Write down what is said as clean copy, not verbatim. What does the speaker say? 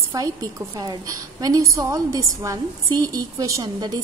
5 picofarad. When you solve this one, see equation, that is